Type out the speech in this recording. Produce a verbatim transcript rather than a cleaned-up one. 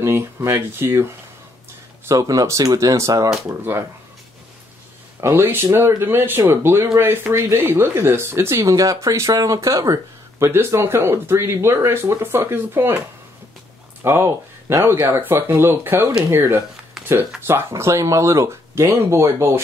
Maggie Q. Let's open up, see what the inside artwork is like. Unleash another dimension with Blu-ray three D. Look at this. It's even got Priest right on the cover. But this don't come with the three D Blu-ray, so what the fuck is the point? Oh, now we got a fucking little code in here to, to so I can claim my little Game Boy bullshit.